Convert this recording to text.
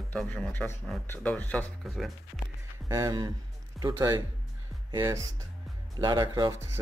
Dobrze ma czas, nawet dobrze czas pokazuje. Tutaj jest Lara Croft.